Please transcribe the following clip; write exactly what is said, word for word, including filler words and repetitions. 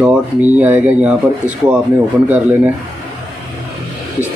Dot मी आएगा यहाँ पर, इसको आपने ओपन कर लेना है। इस।